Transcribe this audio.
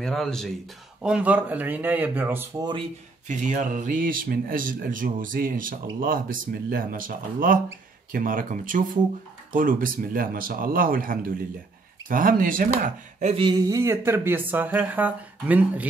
الجيد. انظر العناية بعصفوري في غيار الريش من أجل الجهوزية إن شاء الله. بسم الله ما شاء الله، كما راكم تشوفوا قولوا بسم الله ما شاء الله والحمد لله. فهمنا يا جماعة؟ هذه هي التربية الصحيحة من.